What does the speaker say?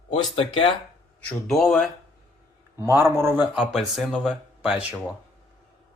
Ось таке чудове мармурове апельсинове печиво.